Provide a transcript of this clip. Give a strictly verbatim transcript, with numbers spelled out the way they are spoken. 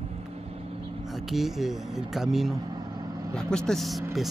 Aquí eh, el camino. La cuesta es pesada.